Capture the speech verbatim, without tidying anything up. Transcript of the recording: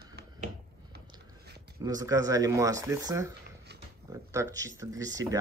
Мы заказали маслица. Это так, чисто для себя.